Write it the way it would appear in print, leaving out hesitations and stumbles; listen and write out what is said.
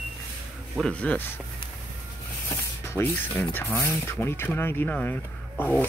What is this? Place and time, $22.99. Oh,